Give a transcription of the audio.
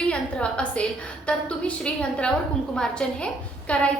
श्रीयंत्र असेल तर तुम्ही श्रीयंत्रावर कुंकुमार्चन हे करायचं.